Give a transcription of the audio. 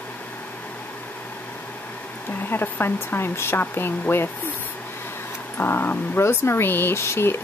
I had a fun time shopping with Rosemarie. She